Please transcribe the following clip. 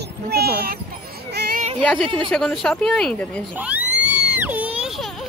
Muito bom. E a gente não chegou no shopping ainda, minha gente.